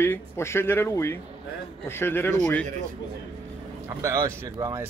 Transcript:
Può scegliere lui? Può scegliere lui? Vabbè, allora scelgo la maestra.